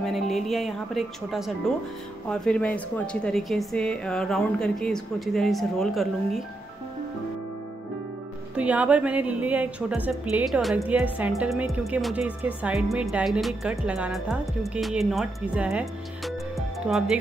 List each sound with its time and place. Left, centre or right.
0.0 s a woman's voice: centre
8.5 s a woman's voice: centre